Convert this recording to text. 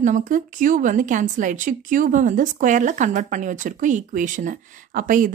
நமக்கு க்யூப் வந்து கேன்சல் ஆயிடுச்சு. க்யூபை வந்து ஸ்கொயரில் கன்வெர்ட் பண்ணி வச்சுருக்கோம் ஈக்குவேஷனை. அப்போ இது.